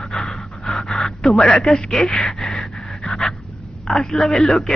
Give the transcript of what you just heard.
তোমার আকাশকে আসলামের লোকের।